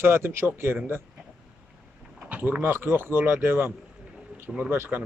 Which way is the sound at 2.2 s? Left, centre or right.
Right.